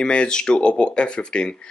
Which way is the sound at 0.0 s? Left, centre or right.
Left.